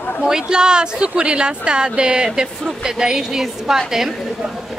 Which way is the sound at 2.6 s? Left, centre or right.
Centre.